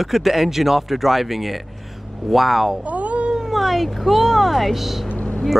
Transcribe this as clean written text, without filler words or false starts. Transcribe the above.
Look at the engine after driving it. Wow. Oh my gosh.